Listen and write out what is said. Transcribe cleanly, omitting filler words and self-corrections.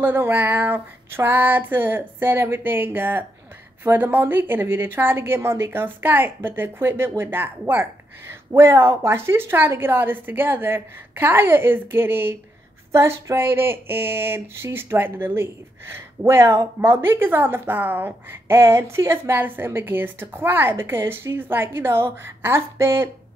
Around trying to set everything up for the Monique interview. They're trying to get Monique on Skype, but the equipment would not work. Well, while she's trying to get all this together, Kaya is getting frustrated and she's threatening to leave. Well, Monique is on the phone and T.S. Madison begins to cry because she's like, you know, I spent